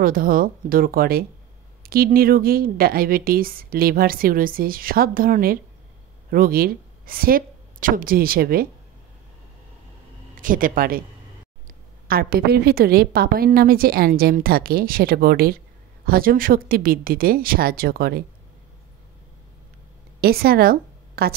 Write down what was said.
প্রদাহ দূর করে। কিডনি রোগী, diabetes, liver cirrhosis সব ধরনের রোগীর সেফ সবজি হিসেবে খেতে পারে। আর পেঁপের ভিতরে পাপাইন নামে যে এনজাইম থাকে সেটা বডির হজম শক্তি বৃদ্ধিতে সাহায্য করে। এছাড়াও কাঁচা